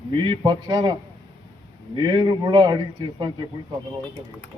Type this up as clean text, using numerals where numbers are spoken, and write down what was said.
మీ పక్షాన నేను కూడా అడిగి చేస్తానని చెప్పి సందర్భంగా తెలియజేస్తాను.